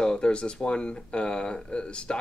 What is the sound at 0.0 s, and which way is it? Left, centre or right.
Speech, centre.